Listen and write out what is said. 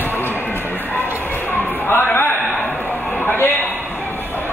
好了，准备，开机。